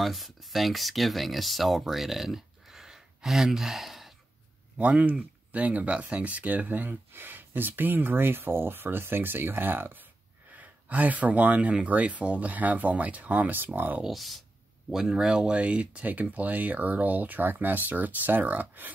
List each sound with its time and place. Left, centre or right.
0.0 s speech: centre
4.7 s speech: centre
14.0 s speech: centre; by 18.9 s right